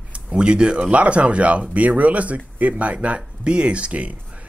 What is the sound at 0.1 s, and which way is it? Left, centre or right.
Speech, right.